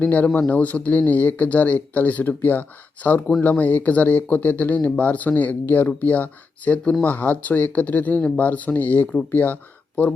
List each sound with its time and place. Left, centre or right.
0.0 s speech: left